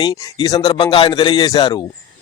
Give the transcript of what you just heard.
ఈ సందర్భంగా ఆయన తెలియజేశారు.